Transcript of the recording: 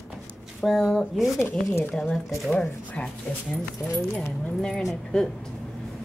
Well, you're the idiot that left the door cracked open, so yeah, I went in there and I pooped.